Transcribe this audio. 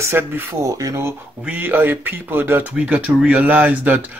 Said before, you know, we are a people that we got to realize that